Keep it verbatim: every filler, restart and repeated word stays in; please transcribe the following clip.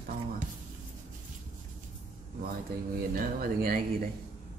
To à. Voi Tây Nguyên á, voi Tây Nguyên ai ghi đây?